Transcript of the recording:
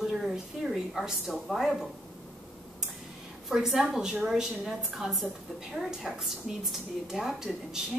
Literary theory are still viable. For example, Gérard Genette's concept of the paratext needs to be adapted and changed.